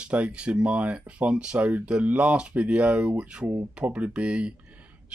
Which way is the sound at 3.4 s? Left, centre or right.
Right.